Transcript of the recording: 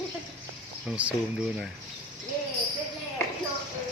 ลองซูมดูหน่อย เย่เสร็จแล้วพี่น้องเอ๋